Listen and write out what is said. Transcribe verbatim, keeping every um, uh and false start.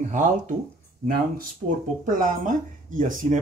Haltu, nan spor por plama i asina.